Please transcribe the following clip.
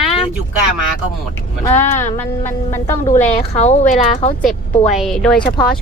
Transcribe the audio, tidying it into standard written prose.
ซื้อจูก้ามาก็หมดมัน มันต้องดูแลเขาเวลาเขาเจ็บป่วย โดยเฉพาะ